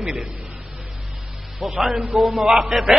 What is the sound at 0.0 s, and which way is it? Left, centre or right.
Speech, centre.